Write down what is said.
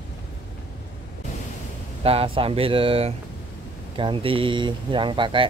Kita sambil ganti yang pakai.